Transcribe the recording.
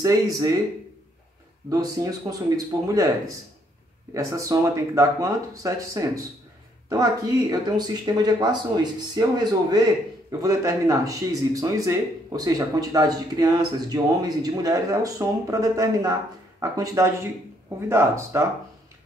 6Z docinhos consumidos por mulheres. Essa soma tem que dar quanto? 700. Então aqui eu tenho um sistema de equações. Se eu resolver, eu vou determinar x, y e z, ou seja, a quantidade de crianças, de homens e de mulheres, é o somo para determinar a quantidade de convidados, tá?